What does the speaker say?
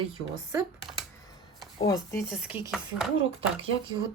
Йосип. Ось, дивіться, скільки фігурок. Так, як його